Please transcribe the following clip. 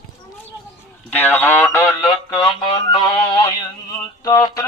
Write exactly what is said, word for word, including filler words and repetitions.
దేవుడు లోకమును ఎంత.